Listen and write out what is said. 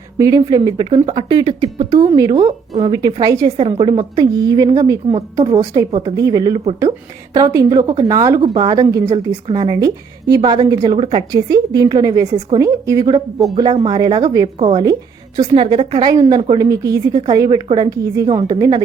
Medium flame మీద పెట్టుకుని అటు ఇటు తిప్పుతూ మీరు వీటిని ఫ్రై చేస్తారనుకోండి, మొత్తం ఈవెన్గా మీకు మొత్తం రోస్ట్ అయిపోతుంది ఈ వెల్లుల్లి పొట్టు. తర్వాత ఇందులో ఒక 4 బాదం గింజలు తీసుకున్నానండి. ఈ బాదం గింజలు కూడా కట్ చేసి దీంట్లోనే వేసేసుకొని ఇవి కూడా బొగ్గులాగా మారేలాగా వేపుకోవాలి. చూస్తున్నారు కదా, కడాయి ఉందనుకోండి మీకు ఈజీగా కలిగి పెట్టుకోవడానికి ఈజీగా ఉంటుంది. నా